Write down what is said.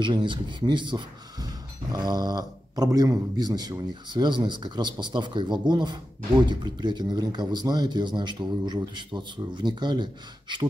Нескольких месяцев проблемы в бизнесе у них, связанные с как раз поставкой вагонов до этих предприятий. Наверняка вы знаете, я знаю, что вы уже в эту ситуацию вникали. Что